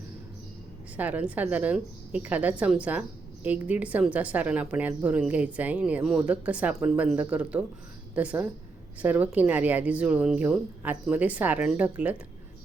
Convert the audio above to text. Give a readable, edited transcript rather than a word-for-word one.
सारण साधारण एखादा चमचा, 1-1.5 चमचा सारण आपण यात भरून घ्यायचं आहे. आणि मोदक कसा आपण बंद करतो तसं सर्व किनारी आधी जुळवून घेऊन आतमध्ये सारण ढकलत.